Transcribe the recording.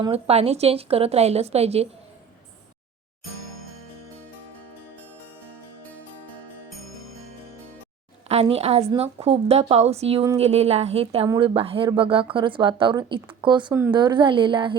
त्यामुळे पाणी चेंज करत राहिलंच पाहिजे. आणि आज ना खूपदा पाऊस येऊन गेलेला आहे, त्यामुळे बाहेर बघा खरंच वातावरण इतकं सुंदर झालेलं आहे.